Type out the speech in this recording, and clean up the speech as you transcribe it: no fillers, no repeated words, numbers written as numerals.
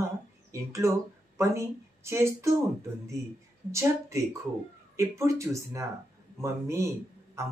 ఇంట్లో పని చేస్తూ ఉంటుంది. జబ్ దేఖో ఎప్పుడు చూసినా, మమ్మీ.